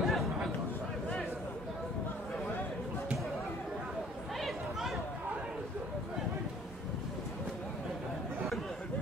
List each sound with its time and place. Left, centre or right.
0.0 s chatter: centre
4.4 s chatter: centre